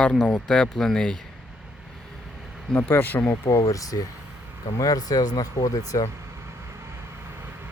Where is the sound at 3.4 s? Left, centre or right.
Left.